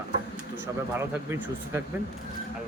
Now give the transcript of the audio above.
তো সবাই ভালো থাকবেন, সুস্থ থাকবেন।